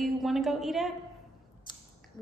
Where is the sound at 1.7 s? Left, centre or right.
Centre.